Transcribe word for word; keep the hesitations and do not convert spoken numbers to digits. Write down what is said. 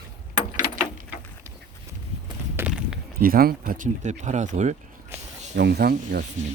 이상 받침대 파라솔 영상이었습니다.